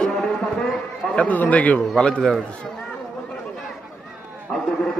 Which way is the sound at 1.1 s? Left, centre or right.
Left.